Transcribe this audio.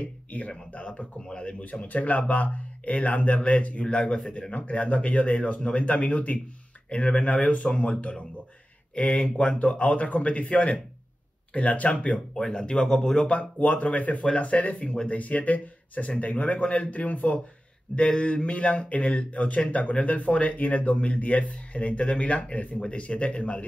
Y remontadas pues como la del Borussia Mönchengladbach, el Anderlecht y un largo etcétera, ¿no? Creando aquello de los 90 minuti en el Bernabéu son molto longo. En cuanto a otras competiciones, en la Champions o en la antigua Copa Europa, 4 veces fue la sede, 57, 69 con el triunfo del Milan, en el 80 con el del Forest y en el 2010 en el Inter de Milán, en el 57 el Madrid.